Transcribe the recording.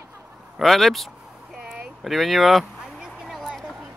Right, Libs? Okay. Ready when you are. I'm just gonna let the people.